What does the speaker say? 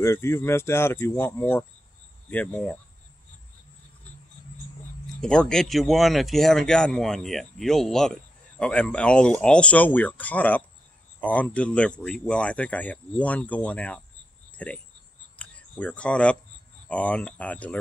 If you've missed out, if you want more, get more. Or get you one if you haven't gotten one yet. You'll love it. Oh, and also, we are caught up on delivery. Well, I think I have one going out today. We are caught up on delivery.